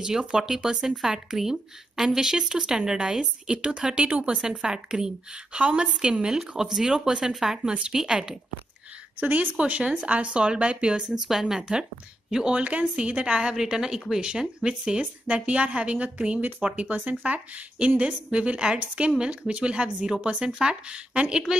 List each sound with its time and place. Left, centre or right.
0.0 s speech: centre
4.4 s speech: centre
9.2 s speech: right
9.6 s speech: right; by 12.5 s centre
12.5 s a woman's voice: right
21.1 s speech: right